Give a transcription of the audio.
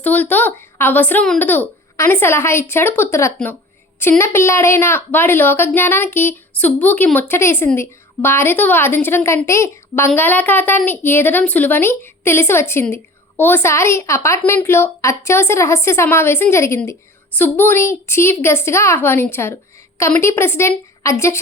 వస్తువులతో అవసరం ఉండదు అని సలహా ఇచ్చాడు పుత్రరత్నం. చిన్న పిల్లాడైనా వాడి లోకజ్ఞానానికి సుబ్బుకి ముచ్చటేసింది. భార్యతో వాదించడం కంటే బంగాళాఖాతాన్ని ఈదడం సులువని తెలిసి వచ్చింది. ఓసారి అపార్ట్మెంట్లో అత్యవసర రహస్య సమావేశం జరిగింది. సుబ్బుని చీఫ్ గెస్ట్గా ఆహ్వానించారు. కమిటీ ప్రెసిడెంట్ అధ్యక్ష.